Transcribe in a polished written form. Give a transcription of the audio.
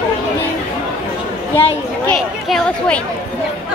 Yeah, you will. Okay, let's wait.